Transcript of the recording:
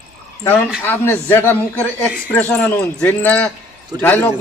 কারণ আপনি যেটা মুখের এক্সপ্রেশন আনুন, যে না ডায়লগ।